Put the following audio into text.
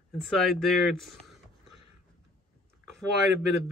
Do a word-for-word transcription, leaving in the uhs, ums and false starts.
Inside there, it's quite a bit of